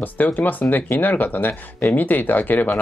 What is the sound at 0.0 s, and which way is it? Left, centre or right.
Speech, left.